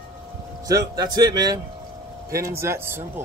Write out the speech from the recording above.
So that's it, man. Pinning's that simple.